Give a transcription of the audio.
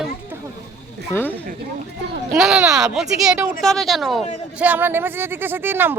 হুম? না না না, বলছি কি এটা উঠতে হবে কেন? সে আমরা নেমেছি যেদিকে সেদিকে নামবো।